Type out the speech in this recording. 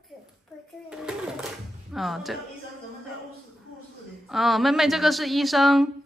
不是医生。啊，这。哦，妹妹，这个是医生。